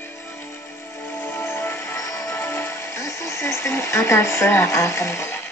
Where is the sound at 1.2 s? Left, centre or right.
Left.